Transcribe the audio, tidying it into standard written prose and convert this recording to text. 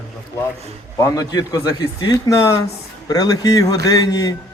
Панно тітко, захистіть нас при лихій годині.